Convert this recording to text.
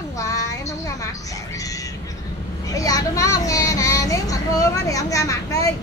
Hoài anh không ra mặt. Bây giờ tôi nói ông nghe nè, nếu mà thương á thì ông ra mặt đi.